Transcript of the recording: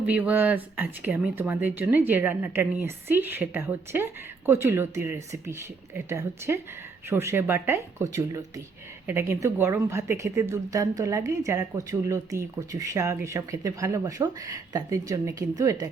Viewers, আজকে আমি তোমাদের জন্য যে রান্নাটা নিয়ে এসেছি সেটা হচ্ছে কচুরলতির রেসিপি। এটা হচ্ছে সর্ষে বাটায় কচুরলতি। এটা কিন্তু গরম ভাতে খেতে দুর্দান্ত লাগে। যারা কচুরলতি, কচুর শাক এসব খেতে ভালোবাসো তাদের জন্য কিন্তু এটা।